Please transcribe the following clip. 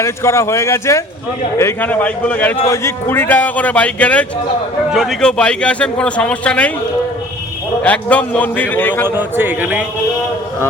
Garage করা হয়ে গেছে। এইখানে বাইকগুলো গ্যারেজ করেছি, 20 টাকা করে বাইক গ্যারেজ। যদি কেউ বাইকে আসেন কোনো সমস্যা নেই, একদম মন্দির। বড় কথা হচ্ছে এখানে।